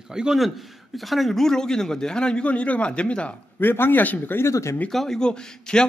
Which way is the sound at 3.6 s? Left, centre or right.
Left.